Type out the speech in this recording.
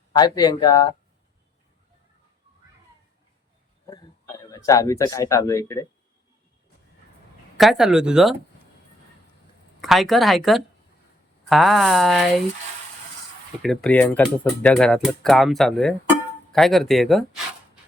हाय प्रियंका. अरे वा, चार्वीचं काय चालू आहे इकडे? काय चालू आहे तुझं? हाय कर, हाय कर, हाय. इकडे प्रियंकाचं सध्या घरातलं काम चालू आहे. काय करते ग?